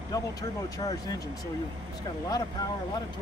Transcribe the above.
Double turbocharged engine, so it's got a lot of power, a lot of torque.